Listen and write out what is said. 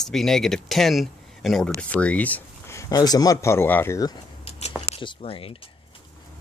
To be -10 in order to freeze. There's a mud puddle out here. Just rained.